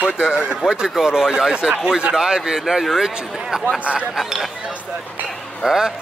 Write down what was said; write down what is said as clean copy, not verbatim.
Put the what you call it on you? I said poison ivy, and now you're itching. One step. Huh?